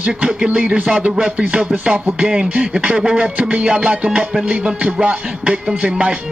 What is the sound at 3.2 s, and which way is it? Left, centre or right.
Speech, right.